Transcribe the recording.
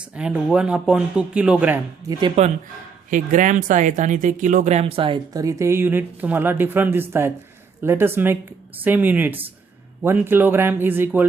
And 1/2 kilogram. इथे पण हे ग्रॅम्स आहेत आणि ते किलोग्रॅम्स आहेत, तर इथे युनिट तुम्हाला डिफरंट दिसत आहेत. Let us make same units. 1 kilogram is equal.